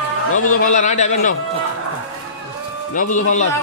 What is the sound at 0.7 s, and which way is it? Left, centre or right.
Speech, left.